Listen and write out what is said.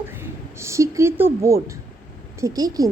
স্বীকৃত বোর্ড থেকেই।